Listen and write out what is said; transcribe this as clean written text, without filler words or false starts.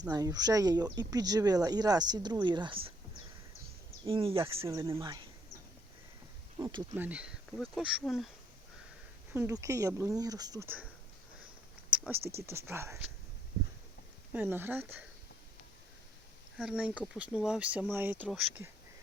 Знаю, вже я його і підживила, і раз, і другий раз. І ніяк сили немає. Ну, тут в мене повикошувано. Фундуки, яблуні ростуть. Ось такі то справи. Виноград гарненько поснувався, має трошки.